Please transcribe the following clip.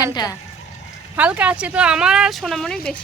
হালকা আছে তো আমার আর সোনামণির বেশি।